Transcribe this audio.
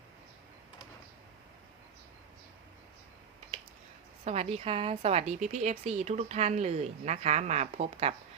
สวัสดีค่ะ สวัสดีพี่พี่ FC ทุกท่านเลยนะคะ มาพบกับ